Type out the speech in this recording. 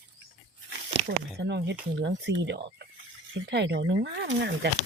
ส่วนสนองเห็ดผึ้งเหลืองสี่ดอก เห็ดไข่ดอกหนึ่งงามงามจ้ะ